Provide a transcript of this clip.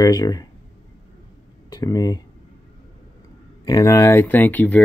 Treasure to me. And I thank you very